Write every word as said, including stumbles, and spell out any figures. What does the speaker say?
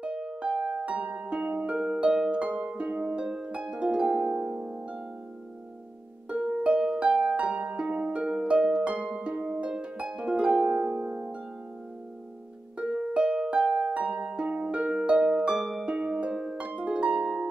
(no speech)